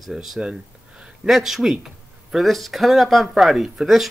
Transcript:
There. So then next week, for this coming up on Friday, for this